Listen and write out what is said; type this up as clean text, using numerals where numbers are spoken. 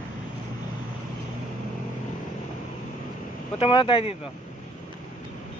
Punta muna tayo dito.